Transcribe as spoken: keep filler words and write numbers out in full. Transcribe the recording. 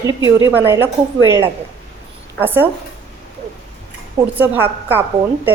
आपली प्युरी बनायला खूप वेळ लागेल. असं पुढचं भाग कापून.